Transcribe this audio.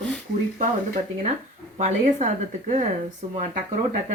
குறிப்பாக வந்து பார்த்திங்கன்னா பழைய சாதத்துக்கு சும்மா டக்கரோ டக்கர்.